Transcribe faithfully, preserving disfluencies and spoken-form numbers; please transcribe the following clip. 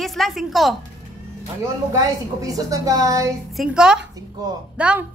Is lang singko. Ang yun mo guys, singko pesos na guys. singko? singko. Dong.